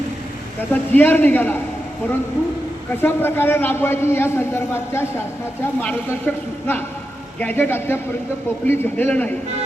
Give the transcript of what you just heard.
त्याचा GR निघाला, परंतु कशा प्रकारे राबवायची या संदर्भातच्या शासनाच्या मार्गदर्शक सूचना गॅजेट अद्यापपर्यंत पब्लिश झालेलं नाही.